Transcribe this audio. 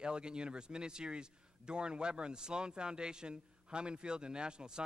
Elegant Universe miniseries, Doran Weber and the Sloan Foundation, Hyman Field and National Science.